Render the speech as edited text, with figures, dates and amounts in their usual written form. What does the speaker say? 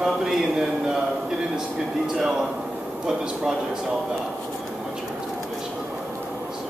Company and then get into some good detail on what this project's all about and what your expectations are. So.